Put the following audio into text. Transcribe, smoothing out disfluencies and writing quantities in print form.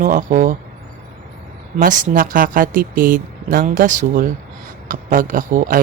Ako mas nakakatipid ng gasul kapag ako ay.